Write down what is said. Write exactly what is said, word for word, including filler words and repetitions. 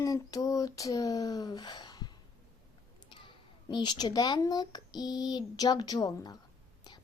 Тут е, мій щоденник і Junk Journal.